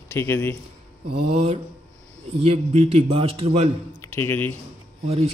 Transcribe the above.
ठीक है जी। और ये बीटी बास्टर बल। ठीक है जी। और।